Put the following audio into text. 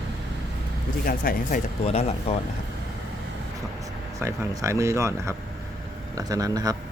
วิธีการใส่ให้ใส่จากตัวด้านหลังก่อนนะครับ ใส่ฝั่งซ้ายมือก่อนนะครับ หลังจากนั้นนะครับ